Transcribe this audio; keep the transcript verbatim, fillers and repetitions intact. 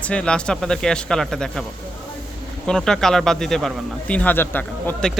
Last আপনাদেরকে ash কালারটা দেখাবো, কোনোটা কালার বাদ দিতে পারবেন না। তিন হাজার টাকা প্রত্যেকটা।